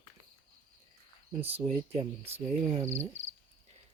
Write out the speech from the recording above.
มันสวยแจ่มสวยงามนะ